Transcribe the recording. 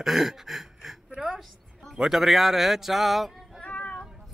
Prost! Muito obrigado, tchau.